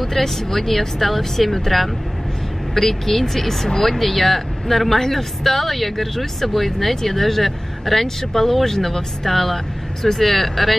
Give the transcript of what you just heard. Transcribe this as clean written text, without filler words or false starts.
Утро. Сегодня я встала в 7 утра. Прикиньте, и сегодня я нормально встала, я горжусь собой, знаете, я даже раньше положенного встала. В смысле,